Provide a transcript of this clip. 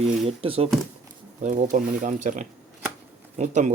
8 soap. அதை open பண்ணி காமிச்சிட்றேன். 150.